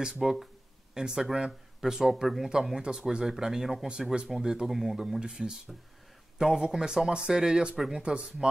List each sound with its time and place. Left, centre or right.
0.2 s speech: centre
8.0 s speech: centre